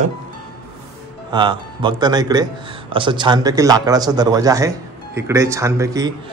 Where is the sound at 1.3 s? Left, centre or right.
Centre.